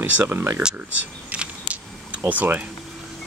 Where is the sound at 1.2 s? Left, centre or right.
Right.